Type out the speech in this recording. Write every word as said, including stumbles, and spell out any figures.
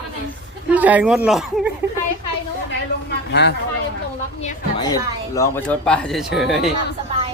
พี่ชัยงดร้อง ใครใครนุ ฮะ ใครหลงรักเมียเขา ไม่ลองประชดป้าเฉย สบาย